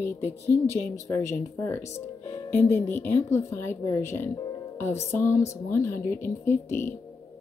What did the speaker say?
Read the King James Version first, and then the Amplified Version of Psalms 150.